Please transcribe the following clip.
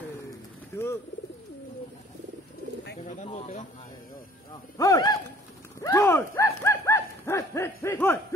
Hoi. Hoi. Hoi.